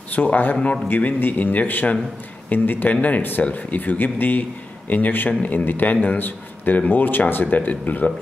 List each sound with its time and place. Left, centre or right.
0.1 s a man's voice: left